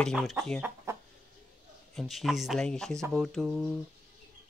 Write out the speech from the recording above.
बड़ी मुर्गी है and she's about to.